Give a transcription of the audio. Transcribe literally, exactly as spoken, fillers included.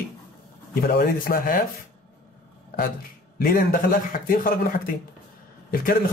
يبقى الأولانية دي اسمها half adder. ليه؟ لأن دخل لها حاجتين خرج منها حاجتين. ال carry اللي.